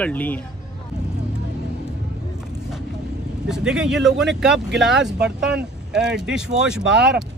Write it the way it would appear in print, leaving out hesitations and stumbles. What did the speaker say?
कर ली हैं। देखें ये लोगों ने कप, गिलास, बर्तन, dish wash bar.